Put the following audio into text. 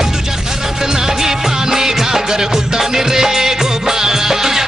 तुझ्या घरात नाही पाणी, घागर उतानी रे गोपाळा.